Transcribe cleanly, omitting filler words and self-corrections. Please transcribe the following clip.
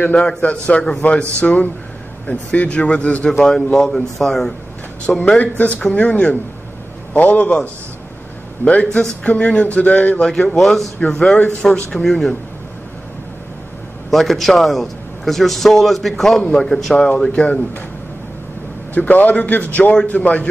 Reenact that sacrifice soon and feed you with His divine love and fire. So make this communion, all of us, make this communion today like it was your very first communion. Like a child, because your soul has become like a child again. To God who gives joy to my